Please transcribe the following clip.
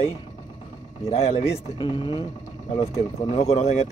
Ahí. Mira, ya le viste. A los que no conocen este.